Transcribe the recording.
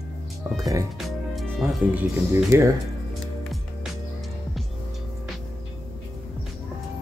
Okay, a lot of things you can do here.